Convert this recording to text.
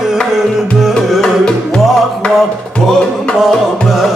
Bülbül vah vah konma.